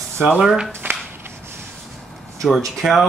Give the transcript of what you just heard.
Feller, George Kell.